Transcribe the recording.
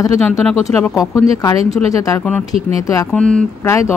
মাথাটা যন্ত্রণা করছিলো, আবার কখন যে কারেন্ট চলে যায় তার কোনো ঠিক নেই। তো এখন প্রায়